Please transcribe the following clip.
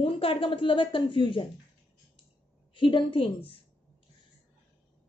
Moon card का मतलब है confusion, hidden things.